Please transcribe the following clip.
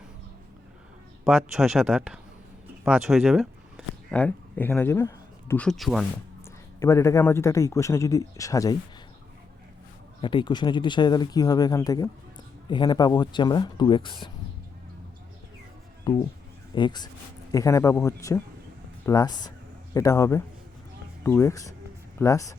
5 6 7 8 5 হয়ে যাবে, আর এখানে হয়ে যাবে 254। এবার এটাকে আমরা যদি একটা ইকুয়েশনে যদি সাজাই, তাহলে কী হবে? এখান থেকে এখানে পাবো হচ্ছে আমরা 2x 2x, এখানে পাবো হচ্ছে প্লাস, এটা হবে 2x plus.